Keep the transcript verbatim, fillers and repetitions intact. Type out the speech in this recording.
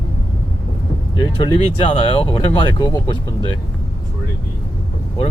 여기 졸리비 있지 않아요? 오랜만에 그거 먹고 싶은데. 졸리비.